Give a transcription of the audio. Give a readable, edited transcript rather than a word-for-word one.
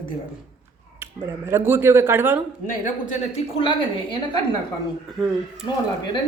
દેવાનું. બરાબર. રઘુ કેવું કંઈ કાઢવાનું? નહીં, રઘુ જેને તીખું લાગે ને એને કાઢી નાખવાનું, ન લાગે એને.